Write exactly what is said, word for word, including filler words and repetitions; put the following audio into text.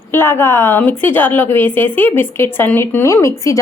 ఇలాగా మిక్సీ జార్లోకి వేసేసి బిస్కెట్స్ అన్నిటిని మిక్సీ.